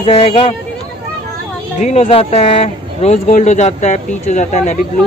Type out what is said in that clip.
जाएगा, ग्रीन हो जाता है, रोज गोल्ड हो जाता है, पीच हो जाता है, नेवी ब्लू।